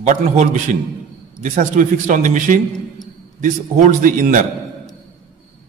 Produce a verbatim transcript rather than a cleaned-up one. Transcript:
Buttonhole machine. This has to be fixed on the machine. This holds the inner.